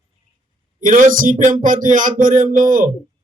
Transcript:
ఈరోజు CPM party ఆధ్వర్యంలో.